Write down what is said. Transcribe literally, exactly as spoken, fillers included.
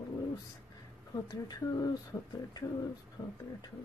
Loose, pull through two loops, pull through two loops, pull through two.